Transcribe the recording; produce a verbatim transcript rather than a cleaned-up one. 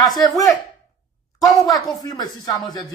C'est vrai. Comment on va confirmer si ça manzè di?